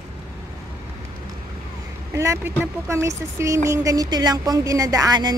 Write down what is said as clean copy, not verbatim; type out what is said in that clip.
Malapit na po kami sa swimming. Ganito lang po ang dinadaanan.